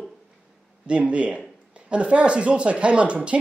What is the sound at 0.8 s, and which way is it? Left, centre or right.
A woman's voice, right.